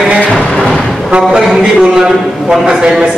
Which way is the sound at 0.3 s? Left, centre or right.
Left.